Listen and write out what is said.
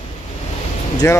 Diɲɛ.